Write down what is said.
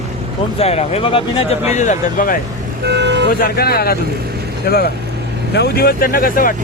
ओम साईराम. हे बघा, बिना चपलीचे चालतात बघा हे. हो, सारखा ना काका तुम्ही. हे बघा, 9 दिवस त्यांना कसं वाटतं.